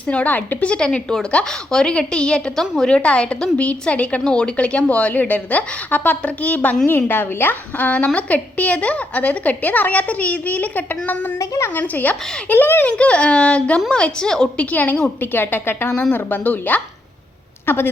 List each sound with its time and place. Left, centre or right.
0.1 s a woman's voice: left
0.9 s a woman's voice: centre; by 6.7 s left
6.8 s a woman's voice: left
7.9 s a woman's voice: left
11.3 s a woman's voice: left
11.7 s a woman's voice: left
12.9 s a woman's voice: left
14.5 s a woman's voice: left
17.7 s a woman's voice: left